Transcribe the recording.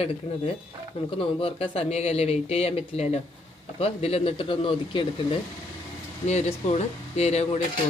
എടുക്കുന്നത്. നമുക്ക് നോമ്പ് തുറക്കാൻ സമയമല്ലേ, വെയിറ്റ് ചെയ്യാൻ പറ്റില്ലല്ലോ. അപ്പോൾ ഇതിലൊന്നിട്ടിട്ടൊന്ന് ഒതുക്കി എടുക്കുന്നുണ്ട്. ഇനി ഒരു സ്പൂണ് ജീരകം കൂടി ഇട്ട്.